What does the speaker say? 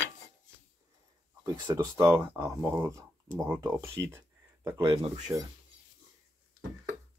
Abych se dostal a mohl to opřít takhle jednoduše.